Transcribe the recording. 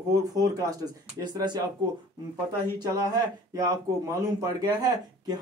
forecasts. इस तरह से आपको पता ही चला है या आपको मालूम पड़ गया है कि।